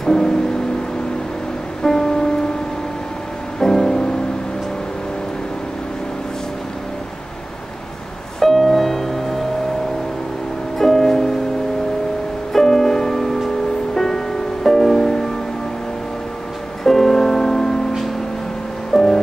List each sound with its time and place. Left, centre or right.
0.0 s music: centre
1.8 s music: centre
3.5 s music: centre
8.4 s music: centre
10.8 s music: centre
12.5 s music: centre
16.8 s music: centre
18.9 s music: centre